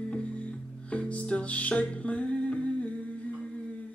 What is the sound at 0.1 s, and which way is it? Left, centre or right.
Music, left.